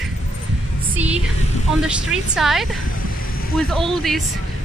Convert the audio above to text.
See on the street side with all these.